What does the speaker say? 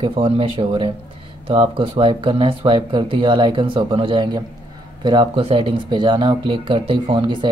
Phone में show हो रहे हैं। तो आपको स्वाइप करना है, स्वाइप करते ही all icons open हो जाएंगे। फिर आपको सेटिंग्स पे जाना और क्लिक करते ही फ़ोन की।